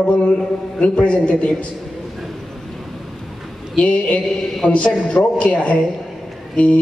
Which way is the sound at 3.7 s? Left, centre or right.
Left.